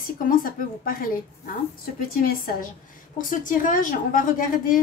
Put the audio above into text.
Comment ça peut vous parler, hein, ce petit message. Pour ce tirage, on va regarder